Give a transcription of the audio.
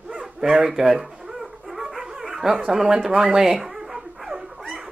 Very good. Oh, someone went the wrong way.